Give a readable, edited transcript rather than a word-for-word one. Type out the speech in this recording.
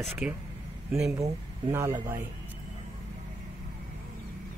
के नींबू ना लगाएं।